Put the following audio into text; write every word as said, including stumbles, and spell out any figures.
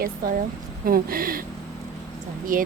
했어요. 자, 얘.